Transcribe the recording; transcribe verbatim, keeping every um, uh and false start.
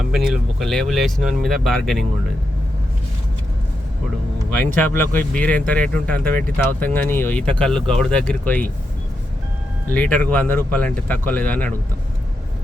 కంపెనీలు ఒక లేబుల్ వేసిన వాని మీద బార్గెనింగ్ ఉండదు. ఇప్పుడు వైన్ షాప్లోకి పోయి బీర్ ఎంత రేటు ఉంటే అంత పెట్టి తాగుతాం, కానీ ఈత కళ్ళు గౌడు దగ్గరికి పోయి లీటర్కు వంద రూపాయలు అంటే తక్కువ లేదా అని అడుగుతాం.